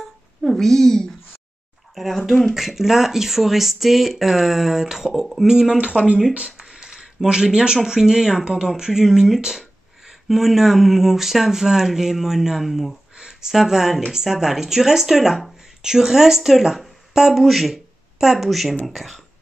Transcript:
Oui. Alors donc, là, il faut rester minimum 3 minutes. Bon, je l'ai bien shampouiné, hein, pendant plus d'une minute. Mon amour, ça va aller, mon amour. Ça va aller, ça va aller. Tu restes là. Tu restes là. Pas bouger. Pas bouger, mon cœur.